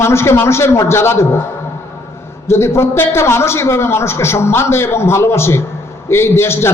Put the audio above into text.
মানুষকে মানুষের মর্যাদা দেব। যদি প্রত্যেকটা মানুষ এইভাবে মানুষকে সম্মান দেয় এবং ভালোবাসে, এই দেশ।